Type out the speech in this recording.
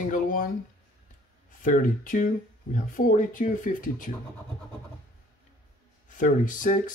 Single one, 32, we have 42, 52, 36.